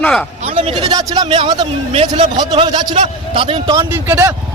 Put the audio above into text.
আমরা মিটিংয়ে যাচ্ছিলাম, আমাদের মেয়ে ছেলে ভদ্রভাবে যাচ্ছিল, তাদের টন ডিম কেটে।